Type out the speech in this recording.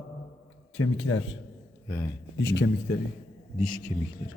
Kemikler. He. Diş kemikleri. Diş kemikleri.